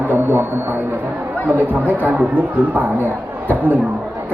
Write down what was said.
ยอมกันไปเนี่ยครับมันเลยทำให้การบุกรุกผืนป่าเนี่ยจากหนึ่ง